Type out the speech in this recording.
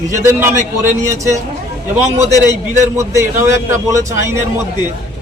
নিজেদের নামে করে নিয়েছে এবং ওদের এই বিলের মধ্যে এটাও একটা বলেছে আইনের মধ্যে।